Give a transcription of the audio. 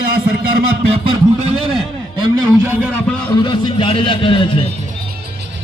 આ સરકારમાં પેપર ફૂટે છે ને, એમને ઉજાગર આપણા યુવરાજસિંહ જાડેજા કરે છે.